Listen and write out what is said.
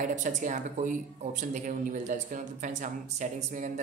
Search के यहाँ पे कोई ऑप्शन देखने को नहीं मिलता। इसका मतलब फ्रेंड्स हम सेटिंग्स में अंदर।